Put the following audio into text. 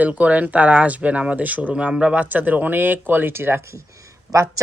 করেন তারা আসবেন আমাদের শোরুমে। আমরা বাচ্চাদের অনেক কোয়ালিটি রাখি। বাচ্চা।